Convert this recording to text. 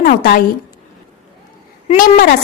అవుతాయి. నిమ్మరసం.